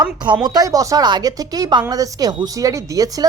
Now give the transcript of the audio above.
ক্ষমতায় বসার আগে থেকেই বাংলাদেশকে হুঁশিয়ারি দিয়েছিলেন।